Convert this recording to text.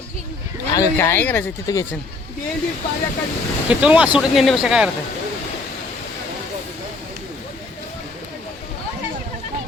अगं काय करायचं तिथं घ्यायचं? कितून वास सोडत नेण्यापेक्षा काय अर्थ आहे?